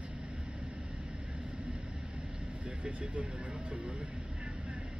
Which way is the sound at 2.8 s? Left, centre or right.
Right.